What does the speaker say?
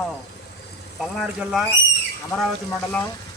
పల్నాడు జిల్లా అమరావతి మండలం.